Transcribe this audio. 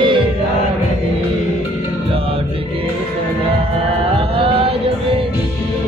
लौट के सदा।